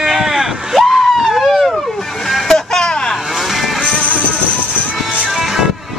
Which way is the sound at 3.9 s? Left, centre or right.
Centre.